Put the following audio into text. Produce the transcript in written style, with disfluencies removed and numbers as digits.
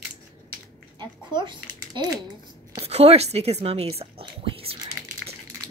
Of course it is. Of course, because Mommy is always right.